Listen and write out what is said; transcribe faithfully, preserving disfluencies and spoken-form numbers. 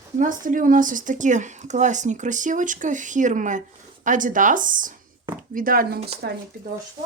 На столі у нас ось такі класні кросівочки фірми Adidas. В ідеальному стані підошва.